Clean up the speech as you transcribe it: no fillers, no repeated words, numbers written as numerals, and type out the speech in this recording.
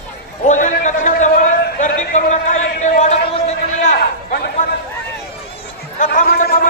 भोजन कक्षाजवळ गर्दी करू नका. इकडे वाढत व्यवस्थेकडे या. मंडपात, कथा मंडपामध्ये.